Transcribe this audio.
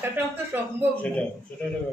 সেটা তো সম্ভব। সেটা।